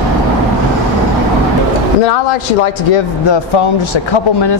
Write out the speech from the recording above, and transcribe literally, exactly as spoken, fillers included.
And then I actually like to give the foam just a couple minutes.